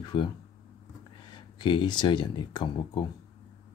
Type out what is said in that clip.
Phương khi x dẫn đến cộng vô cùng.